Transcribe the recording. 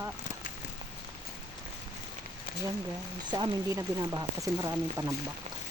Ayan guys, sa amin di na binabaha kasi maraming panambak.